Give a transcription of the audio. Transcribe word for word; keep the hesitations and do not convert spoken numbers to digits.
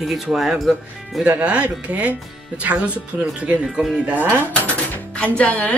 되게 좋아요. 그래서 여기다가 이렇게 작은 스푼으로 두 개 넣을 겁니다. 간장을.